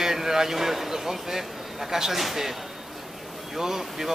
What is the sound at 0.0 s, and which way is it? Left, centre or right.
A man's voice, centre.